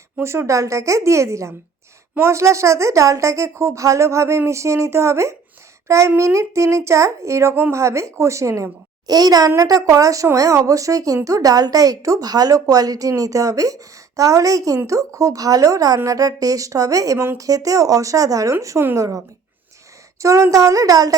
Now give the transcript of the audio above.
মুসুর ডালটাকে দিয়ে দিলাম। মশলার সাথে ডালটাকে খুব ভালোভাবে মিশিয়ে নিতে হবে। প্রায় মিনিট 3-4 এরকমভাবে কষিয়ে নেব। এই রান্নাটা করার সময় অবশ্যই কিন্তু ডালটা একটু ভালো কোয়ালিটি নিতে হবে, তাহলেই কিন্তু খুব ভালো রান্নাটা টেস্ট হবে এবং খেতেও অসাধারণ সুন্দর হবে। চলুন তাহলে ডালটা।